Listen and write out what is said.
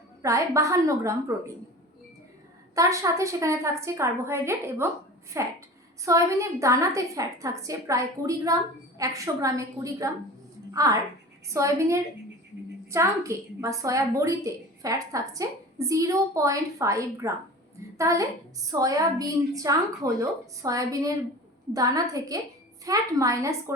প্রায় 52 gram protein. তার সাথে সেখানে থাকছে কার্বোহাইড্রেট এবং ফ্যাট। সয়াবিনের দানাতে ফ্যাট থাকছে প্রায় 20 গ্রাম, 100 গ্রামে 20 গ্রাম। আর সয়াবিনের চাঙ্কে বা সয়া বড়িতে ফ্যাট থাকছে 0.5 গ্রাম। তাহলে সয়াবিন চাঙ্ক হলো সয়াবিনের দানা থেকে ফ্যাট মাইনাস।